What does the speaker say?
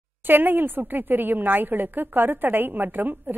சென்னையில் சுற்றித் திரியும் நாய்களுக்கு கருத்தடை மற்றும்